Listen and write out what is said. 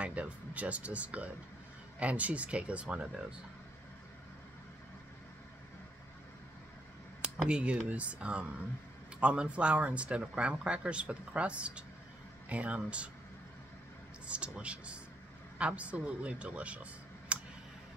Of just as good. And cheesecake is one of those. We use almond flour instead of graham crackers for the crust, and it's delicious. Absolutely delicious.